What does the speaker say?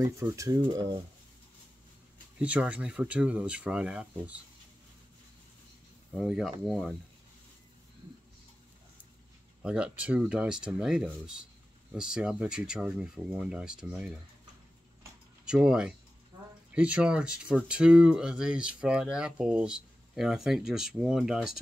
Me for two, he charged me for two of those fried apples. I only got one. I got two diced tomatoes. Let's see, I bet you charged me for one diced tomato. Joy, he charged for two of these fried apples, and I think just one diced